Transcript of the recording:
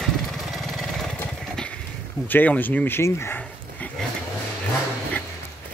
Jay on his new machine.